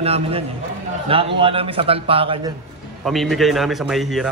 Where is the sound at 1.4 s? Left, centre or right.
Centre.